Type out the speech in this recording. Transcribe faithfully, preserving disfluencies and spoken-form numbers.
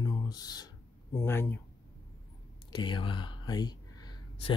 Menos un año que lleva ahí. Se